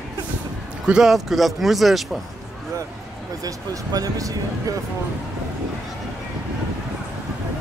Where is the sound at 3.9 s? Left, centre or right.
Right.